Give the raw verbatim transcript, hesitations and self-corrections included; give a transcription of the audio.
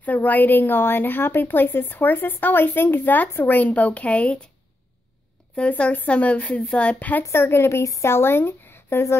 The writing on Happy Places horses. Oh, I think that's Rainbow Kate. Those are some of the pets they're going to be selling. Those are